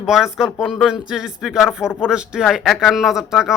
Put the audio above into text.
Voice call 15 inch speaker 44 ST high 51,000 টাকা।